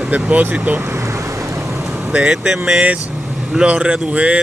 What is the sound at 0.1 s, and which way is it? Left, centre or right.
Speech, right.